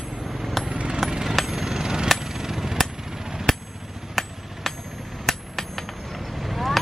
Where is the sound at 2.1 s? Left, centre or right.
Centre.